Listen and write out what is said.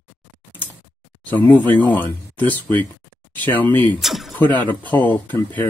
So moving on, this week, Xiaomi put out a poll